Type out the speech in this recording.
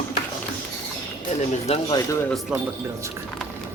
Elimizden kaydı ve ıslandık birazcık.